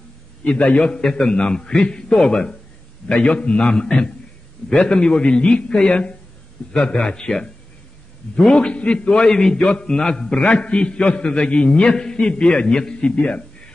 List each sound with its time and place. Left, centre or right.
0.4 s a man's voice: left
1.0 s a man's voice: centre